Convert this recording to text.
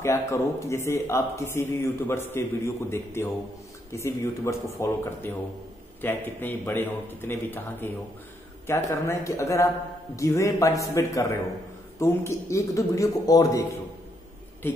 क्या करो कि जैसे आप किसी भी यूट्यूबर्स के वीडियो को देखते हो, किसी भी यूट्यूबर्स को फॉलो करते हो, चाहे कितने ही बड़े हो, कितने भी कहाँ के हो, क्या करना है कि अगर आप गिव अवे में पार्टिसिपेट कर रहे हो तो उनकी एक दो वीडियो को और देख लो, ठीक।